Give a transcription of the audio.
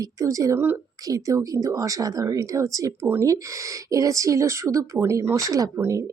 দেখতেও যেরকম, খেতেও কিন্তু অসাধারণ। এটা হচ্ছে পনির, এটা ছিল শুধু পনির, মশলা পনির।